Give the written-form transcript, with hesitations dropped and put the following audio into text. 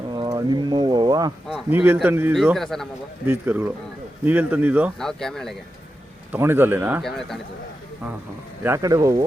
ನಿಮ್ಮವ್ವ? ನೀವೆಲ್ಲಿ ತಂದಿದ್ದು? ಸರ್ ನಮ್ಮವು. ಬೀಜ ಕರುಗಳು. ನೀವೆಲ್ಲಿ ತಂದಿದ್ದು? ನಾವು ಕ್ಯಾಮೆಳೆಗೆ. ತೊಗೊಂಡಿದ್ದಲ್ಲೇನಾ? ಕ್ಯಾಮೆಳೆ ತಗೊಂಡಿದ್ವು. ಹಾಂ, ಯಾವ ಕಡೆ ಹೋವು?